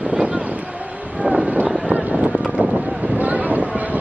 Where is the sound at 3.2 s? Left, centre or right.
Right.